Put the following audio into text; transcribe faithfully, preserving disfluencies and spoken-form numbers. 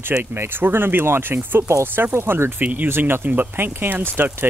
Jake Makes, we're going to be launching footballs several hundred feet using nothing but paint cans, duct tape,